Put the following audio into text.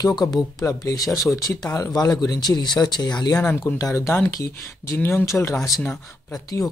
ఒక book publishers వచ్చి వాళ్ళ గురించి రీసెర్చ్ చేయాలి అని అనుకుంటారు. దానికి జిన్ యోంగ్ చోల్ రాసిన ప్రతి